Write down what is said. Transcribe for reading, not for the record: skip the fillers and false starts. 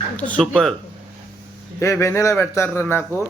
Super. ఏ వెన్నెల పెడతారా నాకు?